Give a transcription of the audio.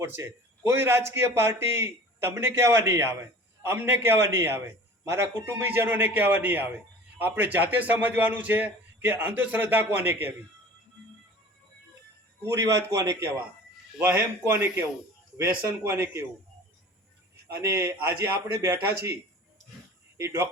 પડશે. કોઈ રાજકીય પાર્ટી તમને કહેવા નહીં આવે, અમને કહેવા નહીં આવે, મારા કુટુંબીજનોને કહેવા નહીં આવે. આપણે જાતે સમજવાનું છે કે અંધશ્રદ્ધા કોને કહેવી, કુરિવાજ કોને કહેવા, વહેમ કોને કહેવું, વ્યસન કોને કહેવું. અને આજે આપણે બેઠા છીએ એ.